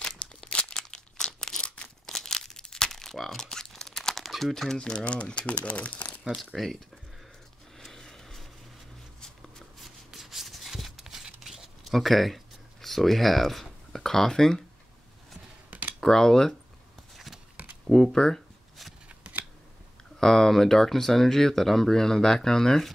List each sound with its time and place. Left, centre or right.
0.0 s crumpling: centre
4.7 s speech: centre
6.5 s speech: centre
7.7 s a sound: centre
9.2 s shuffling cards: centre
12.8 s speech: centre
16.0 s speech: centre
17.8 s speech: centre
20.2 s speech: centre